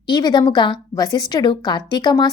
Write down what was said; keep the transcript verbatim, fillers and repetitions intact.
ఈ విధముగా వశిష్ఠుడు కార్తీక మాస.